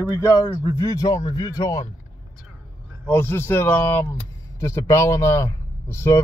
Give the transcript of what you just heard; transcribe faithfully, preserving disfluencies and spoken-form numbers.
Here we go, review time, review time. I was just at um, just at Ballina, the service.